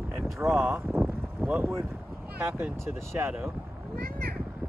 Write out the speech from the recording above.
And draw what would happen to the shadow.